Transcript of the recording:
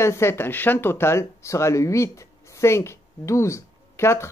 Un 7 en champ total sera le 8, 5, 12, 4.